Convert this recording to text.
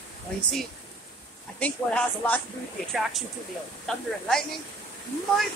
Well, you see, I think what has a lot to do with the attraction to the thunder and lightning might